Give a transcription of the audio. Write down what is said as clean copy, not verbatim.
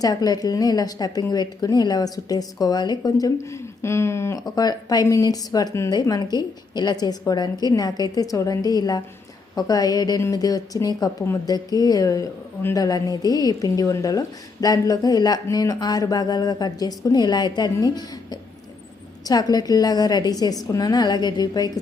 చాక్లెట్లని ఇలా స్టఫింగ్ పెట్టుకుని ఇలా చుట్టేసుకోవాలి. కొంచెం ఒక 5 మినిట్స్ పడుతుంది మనకి ఇలా చేసుకోవడానికి. నాకైతే చూడండి ఇలా ఒక 7-8 వచ్చినాయి కప్పు ముద్దకి ఉండలు అనేది, పిండి ఉండలు. దాంట్లోకి ఇలా నేను 6 భాగాలుగా కట్ చేసుకుని ఇలా అయితే అన్నీ చాక్లెట్లాగా రెడీ చేసుకున్నాను. అలాగే పైకి.